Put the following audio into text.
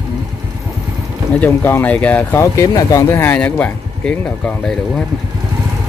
Nói chung con này khó kiếm là con thứ hai nha các bạn. Kiến đâu còn đầy đủ hết.